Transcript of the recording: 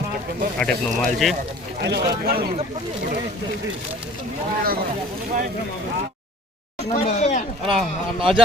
આ ટાઈપનો માલ છે.